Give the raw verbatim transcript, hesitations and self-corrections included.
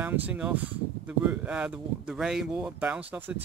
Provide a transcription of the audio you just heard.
Bouncing off the, uh, the, the rainwater, bouncing off the